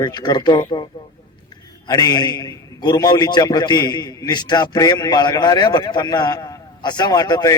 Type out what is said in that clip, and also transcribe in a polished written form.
व्यक्त करतो आणि गुरुमाऊलीच्या प्रती निष्ठा प्रेम बाळगणाऱ्या भक्तांना असं वाटत आहे.